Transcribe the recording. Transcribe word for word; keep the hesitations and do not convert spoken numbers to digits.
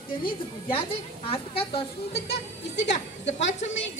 Стани, заповядай. А така, точно така. И сега започваме.